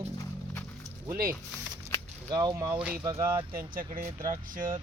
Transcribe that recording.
घुले, गाव मावडी. बघा, त्यांच्याकडे द्राक्ष.